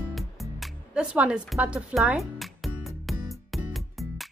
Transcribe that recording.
This one is Butterfly.